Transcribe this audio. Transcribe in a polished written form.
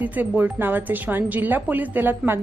Bolt नावाचे श्वान जिल्हा पोलीस दलात मागील.